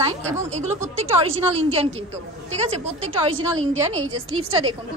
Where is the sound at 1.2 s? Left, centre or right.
Right.